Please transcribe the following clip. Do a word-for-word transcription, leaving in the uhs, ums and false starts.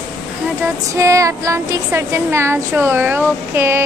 এটা হচ্ছে Atlantic sergeant major, ওকে।